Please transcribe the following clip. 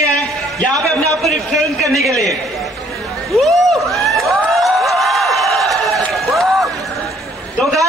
है यहाँ पे अपने आप को रिप्रेजेंट करने के लिए। तो।